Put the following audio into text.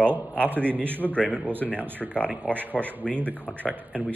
Well, after the initial agreement was announced regarding Oshkosh winning the contract and we